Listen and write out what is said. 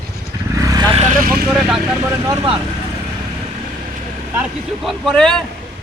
ডাক্তারে ফোন করে, ডাক্তার বলে নর্মাল। তার কিছুক্ষণ পরে।